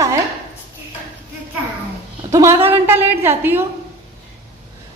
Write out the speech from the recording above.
है। तुम आधा घंटा लेट जाती हो।